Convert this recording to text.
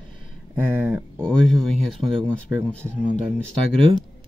Hoje eu vim responder algumas perguntas que vocês me mandaram no Instagram.